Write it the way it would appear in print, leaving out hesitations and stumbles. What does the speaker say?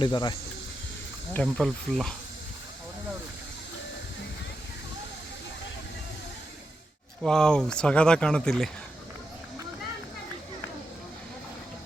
ಇದ್ದಾರೆ temple full. Wow, ಸಖತ್ತಾಗಿ ಕಾಣುತ್ತಿಲ್ಲಿ.